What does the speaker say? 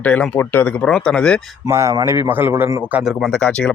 எல்லாம் போட்டு அதுக்கப்புறம் தனது மனைவி மகளுடன் உட்கார்ந்திருக்கும் அந்த காட்சிகளை.